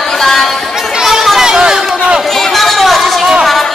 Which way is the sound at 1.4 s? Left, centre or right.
Right.